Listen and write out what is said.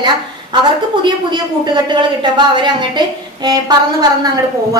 അവർക്ക് പുതിയ പുതിയ കൂട്ടുകെട്ടുകൾ കിട്ടുമ്പോൾ അവരങ്ങോട്ട് പറന്ന് പറന്ന് അങ്ങോട്ട് പോവുക.